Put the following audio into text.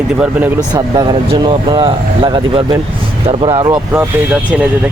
নিতে পারবেন, এগুলো ছাদ বাগানের জন্য আপনারা লাগাতে পারবেন। তারপরে আরও আপনারা পেয়ে যাচ্ছেন এই যে।